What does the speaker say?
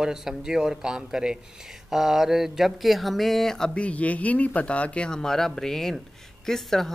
और समझे और काम करे। और जबकि हमें अभी यही नहीं पता कि हमारा ब्रेन किस तरह।